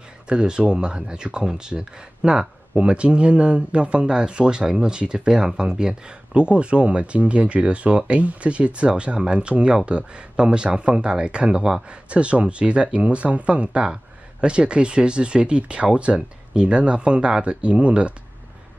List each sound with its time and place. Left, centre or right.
0.3 s speech: centre